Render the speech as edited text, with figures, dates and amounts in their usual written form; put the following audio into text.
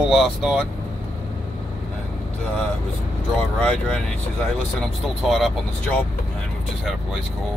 Last night, and it was driver Adrian, and he says, hey listen, I'm still tied up on this job and we've just had a police call.